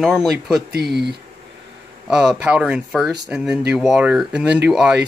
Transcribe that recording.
Normally put the powder in first and then do water and then do ice.